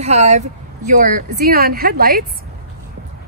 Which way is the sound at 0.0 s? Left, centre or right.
Centre.